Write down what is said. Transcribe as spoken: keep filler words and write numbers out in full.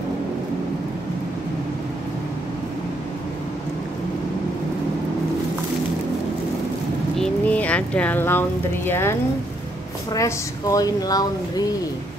Ini ada laundryan Fresh Coin Laundry.